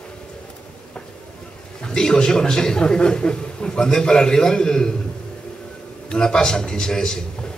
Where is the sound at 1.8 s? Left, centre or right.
Centre.